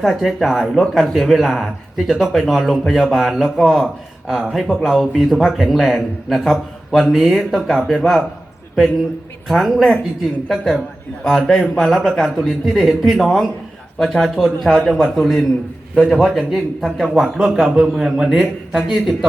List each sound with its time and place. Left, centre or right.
0.0 s speech: centre
9.5 s a man's voice: centre